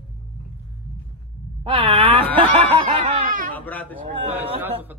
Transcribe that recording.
Обраточка. Сразу.